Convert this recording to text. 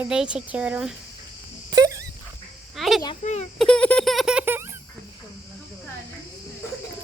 Videoyu çekiyorum. Ay yapma ya.